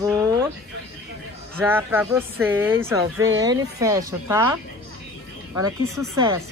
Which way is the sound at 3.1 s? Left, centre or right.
Right.